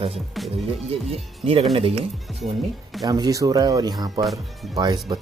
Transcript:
ये नहीं रगड़ने देंगे सोनी। यहाँ मुझे सो रहा है और यहाँ पर 22।